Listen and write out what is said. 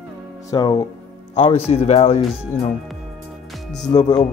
So obviously the values, you know, this is a little bit.